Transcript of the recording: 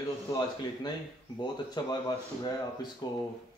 दोस्तों आज के लिए इतना ही। बहुत अच्छा बार बार है, आप इसको।